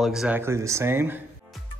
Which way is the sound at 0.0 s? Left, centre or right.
Centre.